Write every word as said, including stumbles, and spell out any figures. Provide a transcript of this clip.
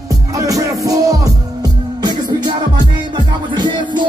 I've been ran for. Niggas speak out of my name like I was a dead floor.